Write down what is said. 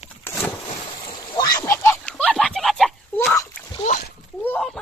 O, bacha, bacha.